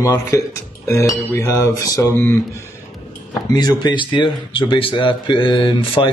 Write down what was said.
Market. We have some miso paste here. So basically I've put in 5